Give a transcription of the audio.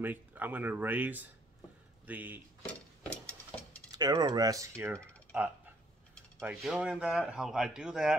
I'm gonna raise the AeroRest here up. By doing that, how I do that,